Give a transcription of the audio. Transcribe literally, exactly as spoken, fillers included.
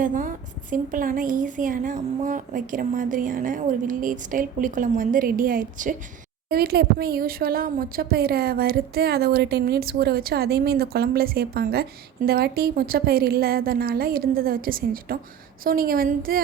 தான் சிம்பிளான ஈஸியான அம்மா வைக்கிற மாதிரியான ஒரு வில்லேஜ் ஸ்டைல் புளிக்குழம்பு வந்து ரெடி ஆயிடுச்சு. எங்கள் வீட்டில் எப்போவுமே யூஸ்வலாக மொச்சப்பயிரை வறுத்து அதை ஒரு டென் மினிட்ஸ் ஊற வச்சு அதையுமே இந்த குழம்புல சேர்ப்பாங்க. இந்த வாட்டி மொச்சப்பயிறு இல்லாதனால இருந்ததை வச்சு செஞ்சிட்டோம். ஸோ நீங்கள் வந்து.